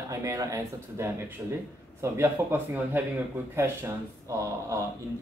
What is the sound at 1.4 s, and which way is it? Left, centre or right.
Speech, right.